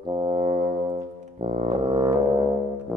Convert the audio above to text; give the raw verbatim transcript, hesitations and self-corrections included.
(no speech)